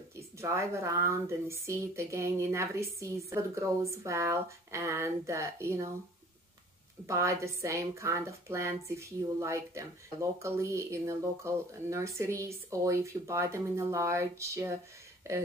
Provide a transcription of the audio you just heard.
Just drive around and see it again in every season. It grows well, and you know, buy the same kind of plants if you like them locally in the local nurseries, or if you buy them in a large